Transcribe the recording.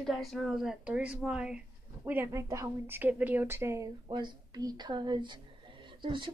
You guys know that the reason why we didn't make the Halloween skit video today was because there was too